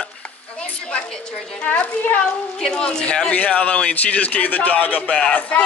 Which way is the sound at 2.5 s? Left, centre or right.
Left.